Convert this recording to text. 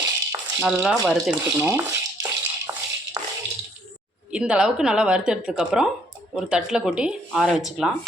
நல்லா வறுத்து எடுத்துக்கணும். இந்த அளவுக்கு நல்லா வறுத்து எடுத்ததுக்கப்புறம் ஒரு தட்டில் கொட்டி ஆற வச்சுக்கலாம்.